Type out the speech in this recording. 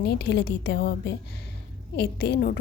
ঢেলে দিতে হবে। এতে।